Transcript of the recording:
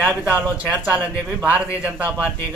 జాబితాలో చేర్చాలని చెప్పి భారతీయ జనతా పార్టీ.